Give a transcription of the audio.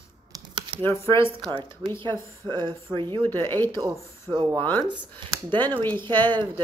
Your first card, we have for you the Eight of Wands, then we have the